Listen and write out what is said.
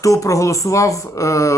Хто проголосував?